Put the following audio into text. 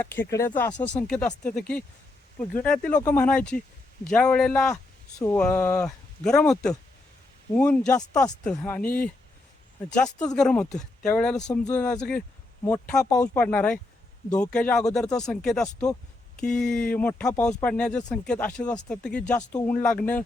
खेकड्याचा असं संकेत असतं की जुन्यातील लोक म्हणायची, ज्या वेळेला गरम होतं, ऊन जास्त असतं आणि जास्तच गरम होतं, त्यावेळेला समजून जायचं की मोठा पाऊस पडणार आहे. धोक्याच्या अगोदरचा संकेत असतो की मोठा पाऊस पडण्याचे संकेत असेच असतात की जास्त ऊन लागणं.